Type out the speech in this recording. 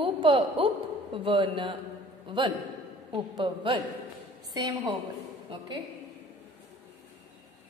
Up, up, one, one, Upvan. Same hovel. Okay.